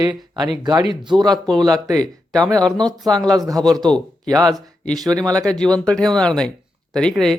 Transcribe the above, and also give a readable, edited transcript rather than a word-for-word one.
आणि गाडी जोरात पळू लागते. त्यामुळे अर्णव चांगलाच घाबरतो की आज ईश्वरी मला काय जिवंत ठेवणार नाही. तर इकडे.